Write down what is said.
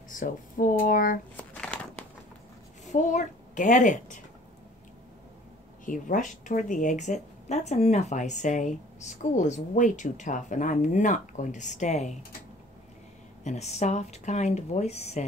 So forget it. He rushed toward the exit. That's enough, I say. School is way too tough, and I'm not going to stay. Then a soft, kind voice said,